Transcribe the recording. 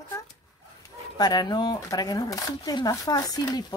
Para que nos resulte más fácil y